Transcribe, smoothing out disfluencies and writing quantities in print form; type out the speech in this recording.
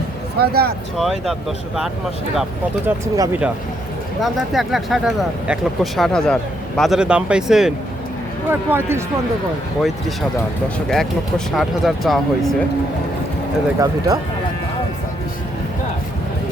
ছয় দাঁত। 6 দাঁত দর্শক, 8 মাসের গাব। কত চাচ্ছেন গাভীটা? দাম যাচ্ছে 1,60,000। 1,60,000। বাজারে দাম পাইছেন? ওই 35 পর্যন্ত কয়। 35,000। দর্শক, 1,60,000 চা হয়েছে এই যে গাভীটা।